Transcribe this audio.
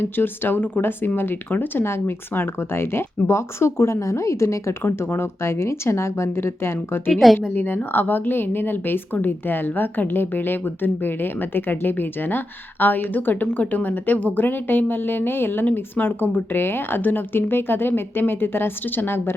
ಒಂಚೂರು ಸ್ಟವ್ನು ಕೂಡ ಸಿಮ್ಮಲ್ಲಿ ಇಟ್ಕೊಂಡು ಚೆನ್ನಾಗಿ ಮಿಕ್ಸ್ ಮಾಡ್ಕೋತಾ ಇದ್ದೆ. ಬಾಕ್ಸ್ಗೂ ಕೂಡ ನಾನು ಇದನ್ನೇ ಕಟ್ಕೊಂಡು ತೊಗೊಂಡು ಹೋಗ್ತಾ ಇದ್ದೀನಿ. ಚೆನ್ನಾಗಿ ಬಂದಿರುತ್ತೆ ಅನ್ಕೋತೀನಿ. ಈ ಟೈಮಲ್ಲಿ ನಾನು ಅವಾಗಲೇ ಎಣ್ಣೆನಲ್ಲಿ ಬೇಯಿಸ್ಕೊಂಡಿದ್ದೆ ಅಲ್ವಾ, ಕಡಲೆಬೇಳೆ, ಉದ್ದಿನ ಬೇಳೆ ಮತ್ತು ಕಡಲೆ ಬೀಜನ. ಇದು ಕಟುಮ್ ಕಟುಮ್ ಅನ್ನತ್ತೆ. ಒಗ್ಗರಣೆ ಟೈಮಲ್ಲೇ ಎಲ್ಲನೂ ಮಿಕ್ಸ್ ಮಾಡ್ಕೊಂಡ್ಬಿಟ್ರೆ ಅದು ನಾವು ತಿನ್ನಬೇಕಾದ್ರೆ ಮೆತ್ತೆ ಮೆತ್ತೆ ಥರ ಅಷ್ಟು ಚೆನ್ನಾಗಿ ಬರುತ್ತೆ.